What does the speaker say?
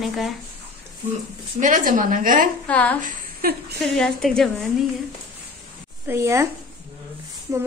का है। मेरा जमाना का है। हाँ, फिर भी आज तक जमाना नहीं है। भैया।